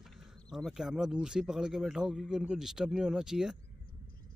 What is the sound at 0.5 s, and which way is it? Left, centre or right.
Speech, centre.